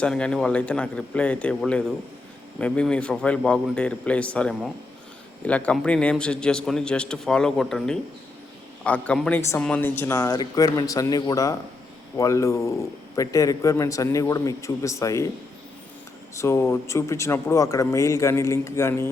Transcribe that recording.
కానీ వాళ్ళైతే నాకు రిప్లై అయితే ఇవ్వలేదు. మేబీ మీ ప్రొఫైల్ బాగుంటే రిప్లై ఇస్తారేమో. ఇలా company name search చేసుకొని జస్ట్ ఫాలో కొట్టండి. ఆ కంపెనీకి సంబంధించిన రిక్వైర్మెంట్స్ అన్నీ కూడా, వాళ్ళు పెట్టే రిక్వైర్మెంట్స్ అన్నీ కూడా మీకు చూపిస్తాయి. సో చూపించినప్పుడు అక్కడ మెయిల్ కానీ లింక్ కానీ.